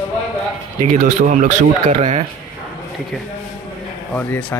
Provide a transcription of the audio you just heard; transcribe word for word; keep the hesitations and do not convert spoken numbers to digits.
देखिए दोस्तों हम लोग शूट कर रहे हैं, ठीक है। और ये।